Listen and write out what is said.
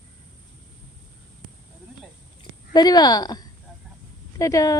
വരുവാ. ടാറ്റാ.